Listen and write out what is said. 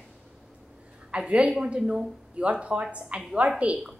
I really want to know your thoughts and your take.